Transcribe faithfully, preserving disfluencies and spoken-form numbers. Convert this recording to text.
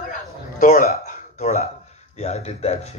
Thozha Thozha. Yeah, I did that.